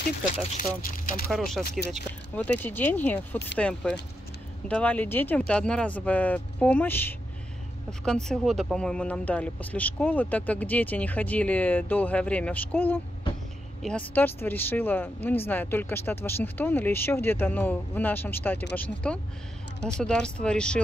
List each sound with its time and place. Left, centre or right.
0.6 s speech: left
1.3 s speech: centre